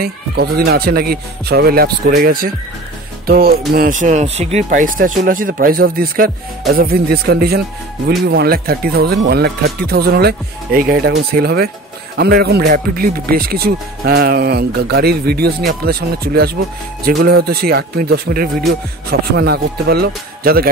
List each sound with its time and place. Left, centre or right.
0.0 s speech: right